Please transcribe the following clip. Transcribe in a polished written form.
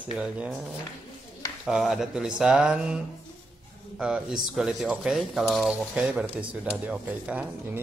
Hasilnya ada tulisan is quality oke. Kalau oke berarti sudah di oke kan. Ini.